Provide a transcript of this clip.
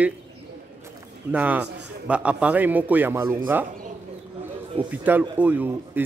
Na ba appareil moko ya malonga, hôpital oyo.